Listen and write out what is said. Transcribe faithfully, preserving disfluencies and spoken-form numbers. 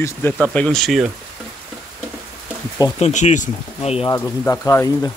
Isso deve estar pegando cheia. Importantíssimo. Aí a água vindo da cá ainda.